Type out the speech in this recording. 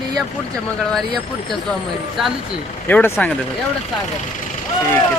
या पुढच्या मंगळवारी, या पुढच्या सोमवारी चालूच आहे. एवढंच सांगत आहे. एवढंच सांगत. ठीक आहे.